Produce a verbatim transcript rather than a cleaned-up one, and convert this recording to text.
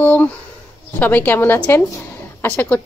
সবাই কেমন আছেন? আশা করছি।